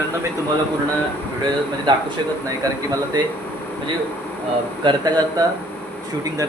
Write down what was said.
मी तुम्हाला पूर्ण व्हिडिओमध्ये दाखवू शकत नाही, कारण की मला ते म्हणजे करता करता शूटिंग.